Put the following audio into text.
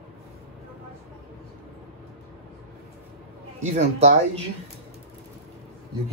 Eventide. E o